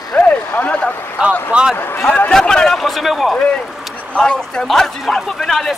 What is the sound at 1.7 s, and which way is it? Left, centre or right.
Speech, left.